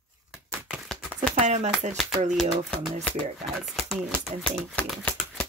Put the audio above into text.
It's a final message for Leo from their spirit guides, please and thank you.